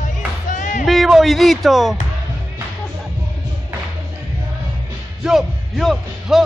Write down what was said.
¡Vivo Idito! Yo, yo, ho.